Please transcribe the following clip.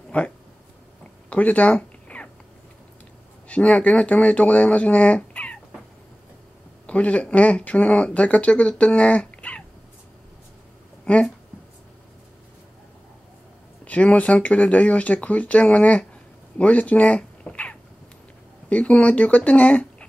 はい。小池ちゃん。新年明けましておめでとうございますね。小池ちゃんね、去年は大活躍だったね。ね。注文3兄弟代表して小池ちゃんがね、ご挨拶ね。いい子もってよかったね。